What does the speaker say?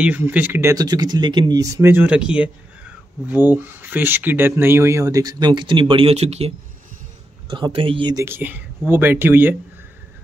Fish की death हो चुकी थी, लेकिन इसमें जो रखी है वो फ़िश की डेथ नहीं हुई है। और देख सकते हो कितनी बड़ी हो चुकी है। कहाँ पे है ये देखिए, वो बैठी हुई है।